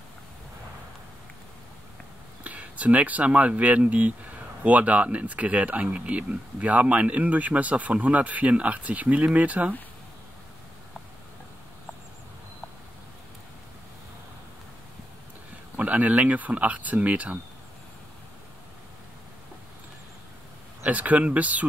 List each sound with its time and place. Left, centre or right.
2.4 s speech: right
15.7 s speech: right
20.9 s speech: right